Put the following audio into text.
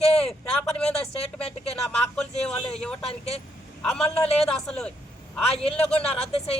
Paper మీద స్టేట్మెంట్కి నా మా హక్కుల జీవాలు ఇవ్వటానికి అమల్లో లేదు అసలు. ఆ ఇల్లు కూడా రద్దు.